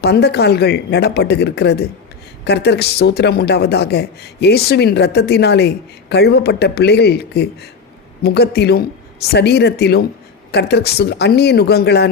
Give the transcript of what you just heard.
பந்தக்கால்கள் நடப்பட்டு இருக்கிறது. கர்த்தருக்கு ஸ்தோத்திரம் உண்டாவதாக. இயேசுவின் இரத்தத்தினாலே கழுவப்பட்ட பிள்ளைகளுக்கு முகத்திலும் சரீரத்திலும் கர்த்தருக்கு அந்நிய நுகங்களான.